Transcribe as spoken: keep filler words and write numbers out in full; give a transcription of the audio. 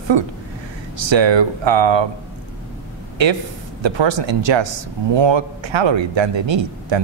Food. So uh, if the person ingests more calorie than they need, than